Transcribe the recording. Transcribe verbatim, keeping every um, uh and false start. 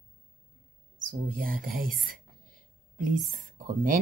So yeah guys, please comment.